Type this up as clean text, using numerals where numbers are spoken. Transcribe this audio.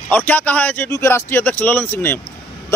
और क्या कहा है जेडीयू के राष्ट्रीय अध्यक्ष ललन सिंह ने?